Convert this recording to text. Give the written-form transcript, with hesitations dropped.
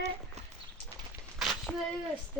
Şurayı göster.